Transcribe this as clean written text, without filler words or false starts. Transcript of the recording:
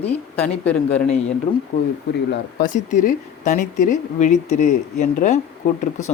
தனிப்பெருங்கருணை என்றும் கூறியுள்ளார். பசித்திரு, தனித்திரு, விழித்திரு என்ற கூற்றுக்கு.